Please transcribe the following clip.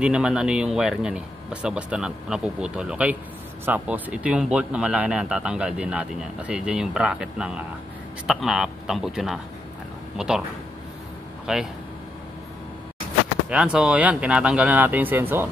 Hindi naman ano yung wire niyan eh. Basta-basta na napuputol, okay? Tapos ito yung bolt na malaki na yan, tatanggal din natin yan. Kasi dyan yung bracket ng stock na tambucho na motor. Okay? Ayan, so ayan, tinatanggal na natin yung sensor.